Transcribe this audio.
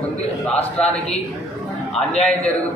రాష్ట్రానికి అన్యాయం జరుగుతుంది.